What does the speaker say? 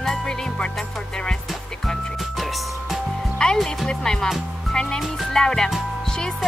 Not really important for the rest of the country. Tres. I live with my mom. Her name is Laura. She is